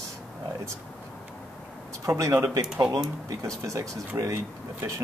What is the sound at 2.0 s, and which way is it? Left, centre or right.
Speech, right.